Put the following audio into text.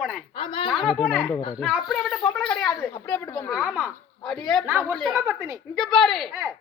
போனேன். ஆமா. நானா போனேன். நான் அப்படியே விட்டு பொம்பளை கிடையாது. அப்படியே பொம்பளை. ஆமா. அடியே. நான் உத்தம பத்தினி. இங்க பாரு.